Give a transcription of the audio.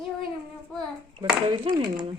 Bakabilir miyim ona?